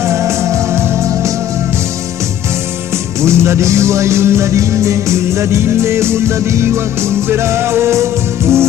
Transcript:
Undadiwa yundadine yundadine undadiwa kumberao.